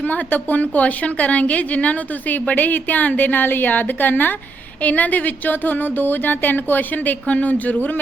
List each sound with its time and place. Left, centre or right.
0.0 s a woman's voice: left